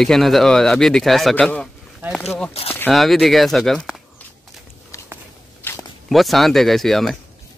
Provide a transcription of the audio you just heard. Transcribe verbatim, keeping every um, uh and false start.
देखिए ना, अभी दिखाया शकल। हाँ अभी दिखाया शकल। बहुत शांत है गाइस यहाँ में।